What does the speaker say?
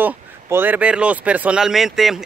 Poder verlos personalmente.